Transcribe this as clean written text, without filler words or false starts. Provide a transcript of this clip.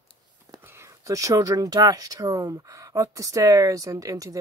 The children dashed home, up the stairs and into their